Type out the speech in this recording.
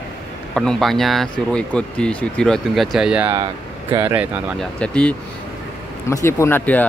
Penumpangnya suruh ikut di Sudiro Tunggajaya Garai teman-teman ya. Jadi meskipun ada